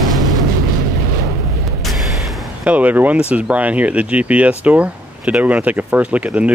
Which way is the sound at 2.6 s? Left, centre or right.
Right.